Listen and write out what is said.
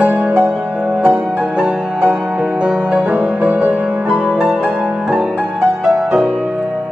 (no speech)